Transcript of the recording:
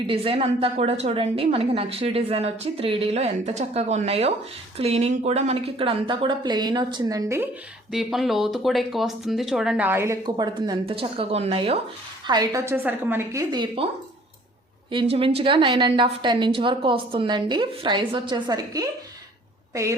ఈ డిజైన్ అంతా కూడా చూడండి, మనకి నక్షి డిజైన్ వచ్చి 3Dలో ఎంత చక్కగా ఉన్నాయో. క్లీనింగ్ కూడా మనకి ఇక్కడ అంతా కూడా ప్లెయిన్ వచ్చిందండి. దీపం లోతు కూడా ఎక్కువ వస్తుంది చూడండి, ఆయిల్ ఎక్కువ పడుతుంది, ఎంత చక్కగా ఉన్నాయో. హైట్ వచ్చేసరికి మనకి దీపం ఇంచుమించుగా 9.5 10 ఇంచ్ వరకు వస్తుందండి. ప్రైస్ వచ్చేసరికి పెయిర్.